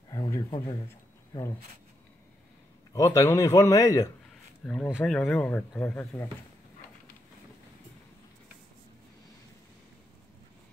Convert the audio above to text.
El uniforme, yo no sé. Oh, ¿está en uniforme ella? Yo no sé, yo digo que puede ser que la...